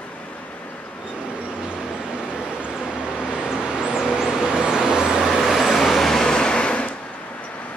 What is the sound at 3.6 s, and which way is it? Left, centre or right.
Vehicle, right.